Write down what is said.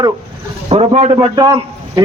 పొరపాటు పడ్డాం.